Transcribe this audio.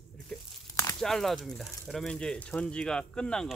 이렇게 잘라줍니다. 그러면 이제 전지가 끝난 겁니다.